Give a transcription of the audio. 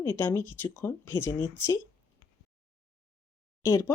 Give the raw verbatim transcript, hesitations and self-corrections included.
এটা আমি কিছুক্ষণ ভেজে নিচ্ছি। এরপর।